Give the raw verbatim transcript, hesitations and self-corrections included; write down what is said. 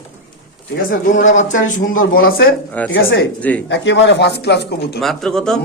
ঠিক আছে, দোনোটা বাচ্চারই সুন্দর বল আছে, ঠিক আছে, জি। একেবারে ফার্স্ট ক্লাস কবুতর। মাত্র কত?